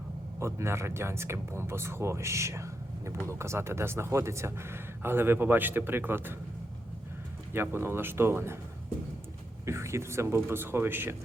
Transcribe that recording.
Одне радянське бомбосховище. Не буду казати, де знаходиться, але ви побачите приклад, як воно влаштоване. І вхід в це бомбосховище.